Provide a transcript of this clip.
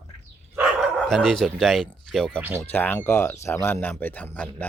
ท่านที่สนใจเกี่ยวกับหูช้างก็สามารถนำไปทำพันธุ์ได้